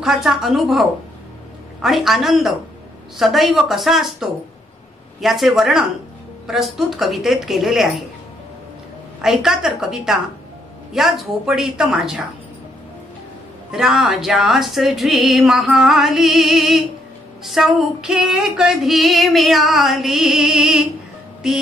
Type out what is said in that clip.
सुखाचा अनुभव आणि आनंद सदैव कसा असतो याचे वर्णन प्रस्तुत कवितेत केलेले आहे. ऐका तर कविता, या झोपडीत माझ्या. राजास जी महाली सौख्ये कधी मिळाली.